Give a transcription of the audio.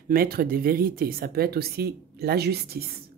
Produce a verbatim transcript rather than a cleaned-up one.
Maître des vérités, ça peut être aussi la justice.